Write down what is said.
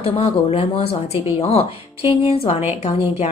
သူမကိုလွမ်းမောစွာကြည့်ပြီးတော့ဖြင်းညင်းစွာနဲ့ခေါင်းငိမ့်ပြ။